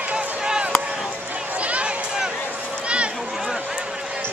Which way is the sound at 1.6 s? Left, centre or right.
Right.